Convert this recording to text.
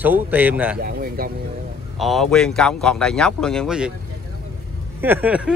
Sú tim nè. Dạ nguyên công. Ồ, nguyên công còn đầy nhóc luôn nha quý vị.